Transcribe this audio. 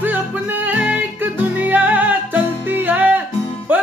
अपने एक दुनिया चलती है।